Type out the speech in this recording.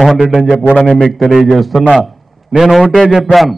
రెడ్డి అని చెప్పి కూడా నేను మీకు తెలియజేస్తున్నా. నేను ఒకటే చెప్పాను.